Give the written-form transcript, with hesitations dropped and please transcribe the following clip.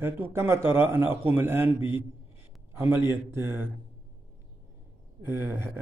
كما ترى أنا أقوم الآن بعملية.